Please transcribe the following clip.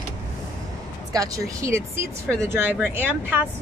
It's got your heated seats for the driver and passenger.